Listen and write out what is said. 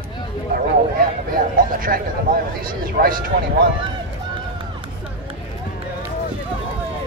Are all out and about on the track at the moment. This is race 21.